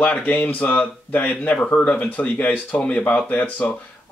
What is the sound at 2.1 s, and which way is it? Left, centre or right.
Speech, left.